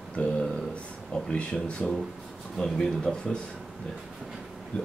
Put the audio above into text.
The operation. So go and weigh the dog first. There.